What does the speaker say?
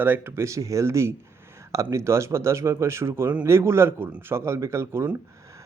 একটু বেশি হেলদি, আপনি 10 বার 10 বার করে শুরু করুন, রেগুলার করুন, সকাল বিকাল করুন।